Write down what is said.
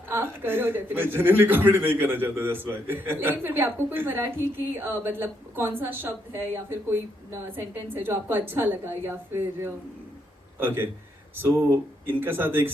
आप करो। डेफिनेटली। मैं जेन्युइनली कॉमेडी नहीं करना चाहता, that's why. लेकिन फिर भी आपको कोई मराठी की मतलब कौन सा शब्द है या फिर कोई सेंटेंस है जो आपको अच्छा लगा या फिर ओके, सो इनका साथ एक।